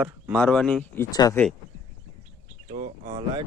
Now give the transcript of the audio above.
મારવાની ઈચ્છા છે. તો લાઇટ.